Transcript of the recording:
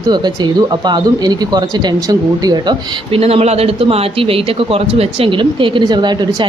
ഒക്കെ ചെയ്തു. അപ്പോൾ അതും എനിക്ക് കുറച്ച് ടെൻഷൻ കൂട്ടി കേട്ടോ. പിന്നെ നമ്മളതെടുത്ത് മാറ്റി വെയിറ്റൊക്കെ കുറച്ച് വെച്ചെങ്കിലും കേക്കിന് ചെറുതായിട്ടൊരു.